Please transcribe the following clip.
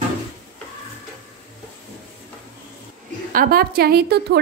अब आप चाहें तो थोड़ा